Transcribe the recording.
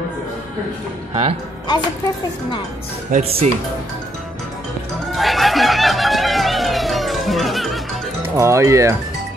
Huh? As a perfect match. Let's see. Oh yeah.